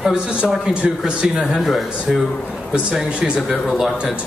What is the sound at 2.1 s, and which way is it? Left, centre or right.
Speech, right.